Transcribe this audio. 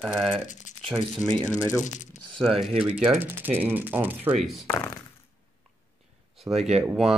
Chose to meet in the middle. So here we go, hitting on threes. So they get 1.